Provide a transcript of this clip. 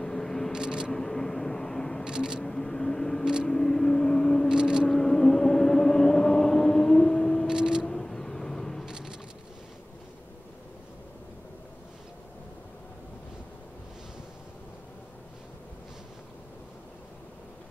(no speech)